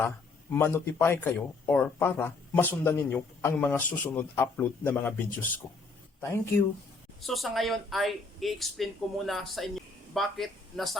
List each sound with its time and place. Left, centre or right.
0.5 s speech: centre